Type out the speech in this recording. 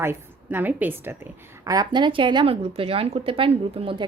Life নামের পেজটাতে। আর আপনারা চাইলে আমার গ্রুপটা জয়েন করতে পারেন। গ্রুপের মধ্যে।